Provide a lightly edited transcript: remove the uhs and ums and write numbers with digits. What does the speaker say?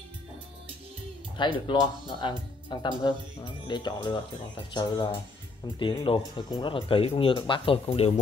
Thấy được loa nó an tâm hơn để chọn lựa, chứ còn thật sự là em tiễn đồ thì cũng rất là kỹ, cũng như các bác thôi, cũng đều.